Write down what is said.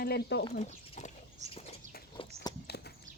เล่นโต๊ะพุ่น.